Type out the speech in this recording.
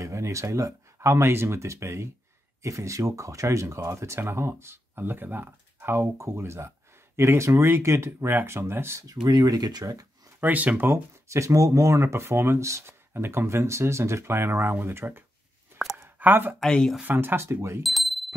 And you say, look, how amazing would this be if it's your chosen card, the 10 of hearts? And look at that. How cool is that? You're gonna get some really good reaction on this. It's a really, really good trick. Very simple. It's just more on the performance and the convinces and just playing around with the trick. Have a fantastic week.